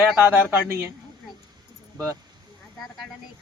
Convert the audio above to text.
आता आधार कार्ड नाही आहे? नाही. बर. आधार कार्ड नाही.